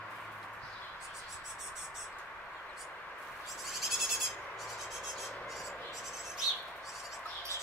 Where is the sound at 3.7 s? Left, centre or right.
Centre.